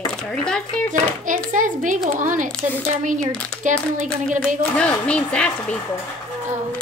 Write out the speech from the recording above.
It's already got its hair. It says beagle on it, so does that mean you're definitely going to get a beagle? No, it means that's a beagle. Oh.